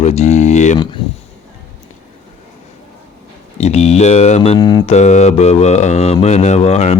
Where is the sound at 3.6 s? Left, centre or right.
Left.